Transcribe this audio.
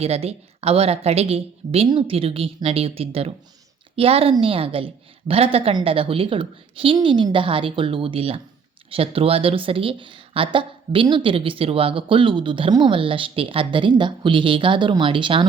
ಇರದೆ ಅವರ ಕಡೆಗೆ ಬೆನ್ನು ತಿರುಗಿ ನಡೆಯುತ್ತಿದ್ದರು. ಯಾರನ್ನೇ ಆಗಲಿ ಭರತಖಂಡದ ಹುಲಿಗಳು ಹಿಂದಿನಿಂದ ಹಾರಿಕೊಳ್ಳುವುದಿಲ್ಲ. ಶತ್ರುವಾದರೂ ಸರಿಯೇ, ಆತ ಬೆನ್ನು ತಿರುಗಿಸಿರುವಾಗ ಕೊಲ್ಲುವುದು ಧರ್ಮವಲ್ಲಷ್ಟೇ. ಆದ್ದರಿಂದ ಹುಲಿ ಹೇಗಾದರೂ ಮಾಡಿ.